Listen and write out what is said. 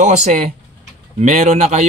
12, meron na kayo.